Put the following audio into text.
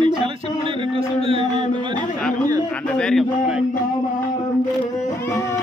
Selection பண்ணிருக்க dress வந்து இந்த மாதிரி. அந்த சாரி.